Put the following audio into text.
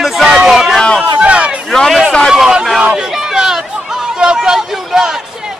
The sidewalk now. You're on the sidewalk now. They'll get you next.